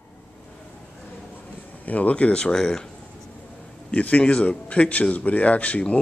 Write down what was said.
You know, look at this right here. You think these are pictures, but they actually move.